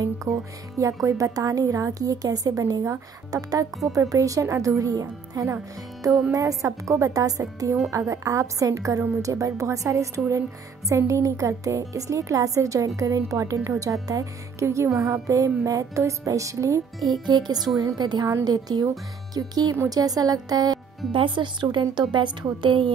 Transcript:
को या कोई बता नहीं रहा कि ये कैसे बनेगा, तब तक वो प्रिपरेशन अधूरी है, है ना। तो मैं सबको बता सकती हूँ अगर आप सेंड करो मुझे, बट बहुत सारे स्टूडेंट सेंड ही नहीं करते, इसलिए क्लासेस ज्वाइन करना इम्पॉर्टेंट हो जाता है, क्योंकि वहाँ पे मैं तो स्पेशली एक एक स्टूडेंट पे ध्यान देती हूँ, क्योंकि मुझे ऐसा लगता है बेस्ट स्टूडेंट तो बेस्ट होते ही।